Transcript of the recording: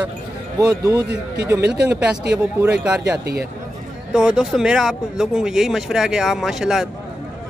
वो दूध की जो मिल्किंग कैपेसिटी है वो पूरा कर जाती है। तो दोस्तों, मेरा आप लोगों को यही मशवरा है कि आप माशाल्लाह।